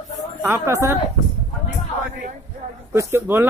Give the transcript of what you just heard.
आपका सर कुछ बोलना।